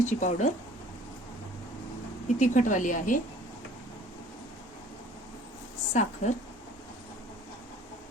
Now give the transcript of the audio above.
मिरची पावडर, ही तिखटवाली आहे, साखर.